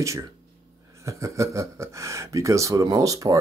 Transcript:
Because for the most part,